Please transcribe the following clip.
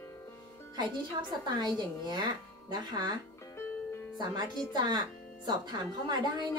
ใครที่ชอบสไตล์อย่างเงี้ยนะคะ สามารถที่จะสอบถามเข้ามาได้นะ